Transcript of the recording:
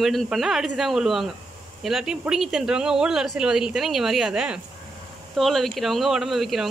வீடுன்னு பண்ணால் அடிச்சு தான் கொள்ளுவாங்க. எல்லாத்தையும் பிடுங்கி தின்றவங்க ஊழல் அரசியல்வாதிகளுக்கு தானே இங்கே மரியாதை. தோலை விற்கிறவங்க, உடம்பை விற்கிறவங்க.